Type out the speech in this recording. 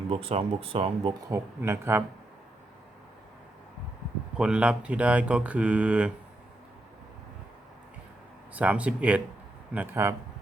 บวก2บวก2บวก6นะครับ ผลลัพธ์ที่ได้ก็คือ 31 นะครับ